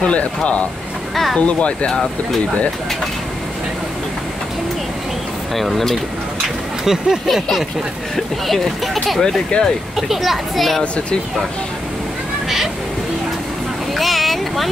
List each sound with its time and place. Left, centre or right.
0.0 s speech: left
5.5 s a child's voice: centre
6.8 s speech: centre
8.5 s a child's voice: centre
9.2 s speech: centre
9.9 s a child's voice: centre
13.9 s vehicle: centre